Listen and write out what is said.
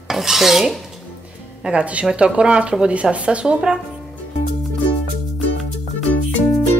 Ok ragazzi, ci metto ancora un altro po' di salsa sopra.